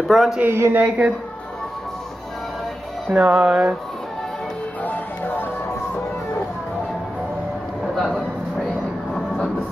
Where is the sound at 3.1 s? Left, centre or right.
Right.